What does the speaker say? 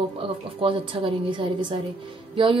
Of course अच्छा करेंगे सारे के सारे। Your.